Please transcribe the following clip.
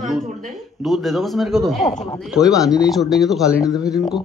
दूध दे दो बस मेरे को तो। कोई बात नहीं, नहीं छोड़ेंगे तो खा लेने दे फिर इनको।